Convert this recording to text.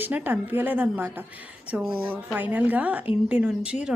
చేసినట్టు అనిపించలేదన్నమాట. సో ఫైనల్గా ఇంటి నుంచి.